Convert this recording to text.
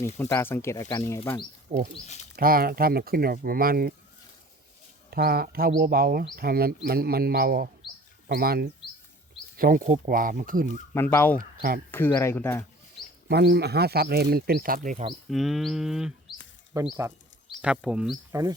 นี่คุณตาสังเกตอาการยังไงบ้าง โอ้ถ้ามันขึ้นประมาณ ถ้าวัวเบานะถ้ามันเมาประมาณ2 ขวบกว่ามันขึ้น มันเบา ครับ คืออะไรคุณตา มันหาสัตว์เลยมันเป็นสัตว์เลยครับ อืม เป็นสัตว์ ครับผม ตอนนี้